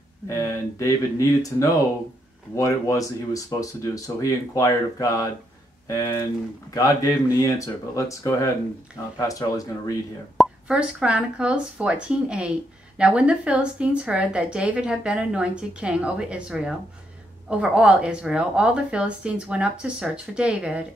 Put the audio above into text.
And David needed to know what it was that he was supposed to do. So he inquired of God, and God gave him the answer. But let's go ahead and Pastor Ellie's going to read here. 1 Chronicles 14:8. Now when the Philistines heard that David had been anointed king over Israel, over all Israel, all the Philistines went up to search for David.